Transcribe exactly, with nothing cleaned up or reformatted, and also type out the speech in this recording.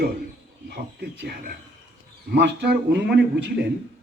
ভক্তের চেহারা। মাস্টার অনুমানে বুঝিলেন।